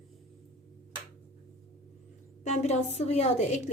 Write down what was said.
Ben biraz sıvı yağ da ekledim.